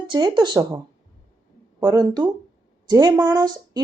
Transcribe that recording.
ચેતસઃ. પરંતુ જે માણસ.